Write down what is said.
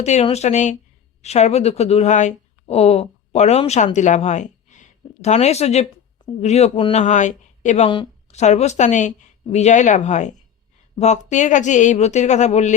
ব্রতের অনুষ্ঠানে সর্বদুঃখ দূর হয় ও পরম শান্তি লাভ হয়। ধনৈশ্বর্য গৃহপূর্ণ হয় এবং সর্বস্থানে বিজয় লাভ হয়। ভক্তের কাছে এই ব্রতের কথা বললে।